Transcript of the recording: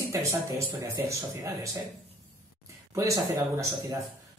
Interesante esto de hacer sociedades, ¿eh? Puedes hacer alguna sociedad.